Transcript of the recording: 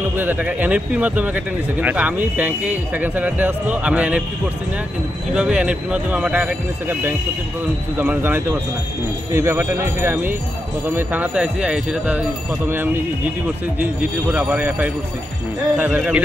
90,000 টাকা এনএফটির মাধ্যমে কেটে নিছে, কিন্তু আমি ব্যাংকে সেকেন্ড স্যাটারডে আসলো, আমি এনএফটি করছি না, কিন্তু কিভাবে এনএফটির মাধ্যমে আমার টাকা কেটে নিচ্ছে ব্যাংক কর্তৃপক্ষ কিছু জানাইতে পারছে না। এই ব্যাপারটা নিয়ে সেটা আমি প্রথমে থানাতে আইসি, সেটা তার প্রথমে আমি জিডি করছি, জিডির পরে আবার এফআইআর করছি। সাইবার।